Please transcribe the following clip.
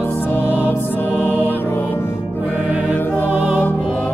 Of sorrow, where the